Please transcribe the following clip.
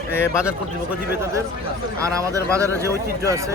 বাজার কর্তৃপক্ষ দিবে তাদের। আর আমাদের বাজারে যে ঐতিহ্য আছে।